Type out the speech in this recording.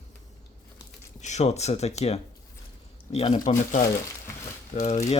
Що це таке? Я не пам'ятаю. Я